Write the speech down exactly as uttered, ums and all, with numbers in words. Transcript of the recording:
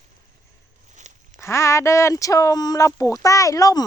พาเดินชมเราปลูกใต้ร่ม